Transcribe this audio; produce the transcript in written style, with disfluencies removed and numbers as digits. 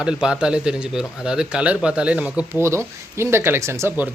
Model பார்த்தாலே தெரிஞ்சு போயிடும். அதாவது கலர் பார்த்தாலே நமக்கு போதும் இந்த கலெக்ஷன்ஸை பொறுத்த.